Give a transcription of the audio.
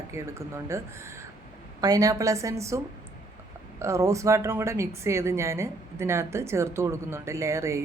എടുക്കുന്നുണ്ട്. Pineapple എസൻസും rose വാട്ടറും കൂടെ മിക്സ് ചെയ്ത് ഞാൻ ഇതിനകത്ത് ചേർത്ത് കൊടുക്കുന്നുണ്ട്, ലെയർ.